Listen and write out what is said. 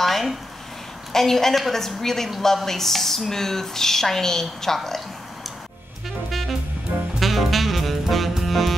And you end up with this really lovely, smooth, shiny chocolate.